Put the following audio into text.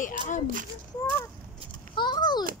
Am. Oh.